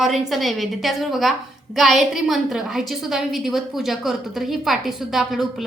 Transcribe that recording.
ऑरेंजचा नैवेद्य. त्याचबरोबर बघा गायत्री मंत्र ह्याची सुद्धा आम्ही विधिवत पूजा करतो, तर ही पाटी सुद्धा आपल्याला उपलब्ध.